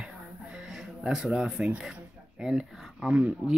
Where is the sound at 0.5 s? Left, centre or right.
Centre.